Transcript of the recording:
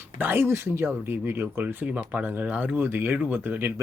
தயவு செஞ்சு அவருடைய வீடியோக்கள், சினிமா படங்கள் 60 70களில்.